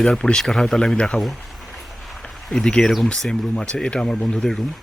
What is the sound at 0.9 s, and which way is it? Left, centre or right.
Speech, left.